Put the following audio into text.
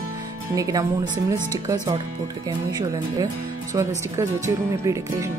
இன்றைக்கி நான் 3 similar stickers order போட்டிருக்கேன் மீஷோலேருந்து. ஸோ அந்த ஸ்டிக்கர்ஸ் வச்சு ரூம் எப்படி டெக்கரேஷன்.